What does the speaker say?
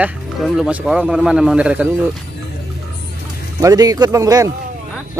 Ya, cuman belum masuk kolong teman-teman, emang dari dulu. Nggak jadi ikut Bang Bren.